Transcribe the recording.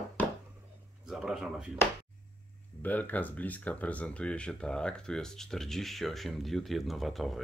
Zapraszam na film. Belka z bliska prezentuje się tak. Tu jest 48 diod jednowatowych.